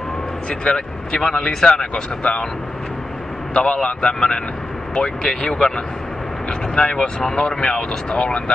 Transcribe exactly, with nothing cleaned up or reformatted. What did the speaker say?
Sitten vielä kivana lisänä, koska tää on tavallaan tämmönen poikkee hiukan, jos nyt näin voi sanoa, normiautosta ollen.